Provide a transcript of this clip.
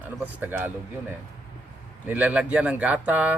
Ano ba sa Tagalog yun eh? Nilalagyan ng gata.